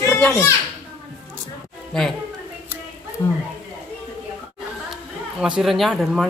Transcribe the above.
Renyah nih. Nih. Masih renyah dan